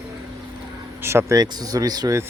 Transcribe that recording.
সাথে অ্যাক্সেসরিজ রয়েছে।